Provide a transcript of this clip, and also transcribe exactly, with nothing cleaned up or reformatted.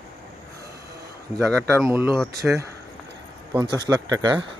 জায়গাটার মূল্য হচ্ছে পঞ্চাশ লাখ টাকা।